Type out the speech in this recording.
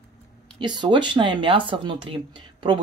И сочное мясо внутри. Пробуйте.